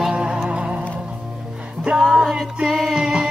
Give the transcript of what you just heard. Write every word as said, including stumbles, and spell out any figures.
D'arrêter.